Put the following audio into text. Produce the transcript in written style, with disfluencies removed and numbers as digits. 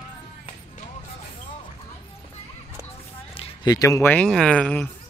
Thì trong quán.